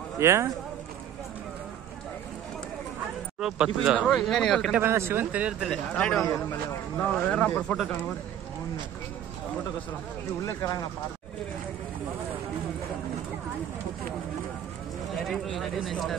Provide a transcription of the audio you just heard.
ஏன் 10 தான். கிட்ட பார்த்தா சிவன் தெரியறதில்ல. வேற அப்புறம் போட்டோ போட்டோ உள்ள இருக்கிறாங்க. நான்.